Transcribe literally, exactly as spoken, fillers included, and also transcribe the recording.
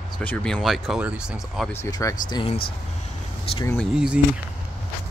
Especially for being light color, these things obviously attract stains extremely easy.